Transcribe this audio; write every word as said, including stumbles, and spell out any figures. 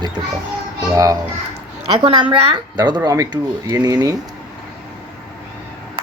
দেখতে পাও। ওয়াও। এখন আমরা দাঁড়াও দাঁড়াও, আমি একটু ইয়ে নিয়ে নিই।